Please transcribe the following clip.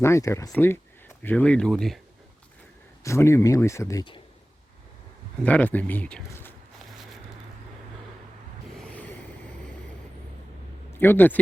Знаєте, росли, жили люди. Вони вміли садити. Зараз не вміють. І от на цій